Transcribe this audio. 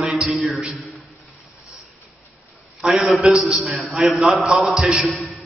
18 years. I am a businessman. I am not a politician.